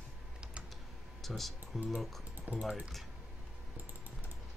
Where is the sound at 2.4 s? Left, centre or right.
Right.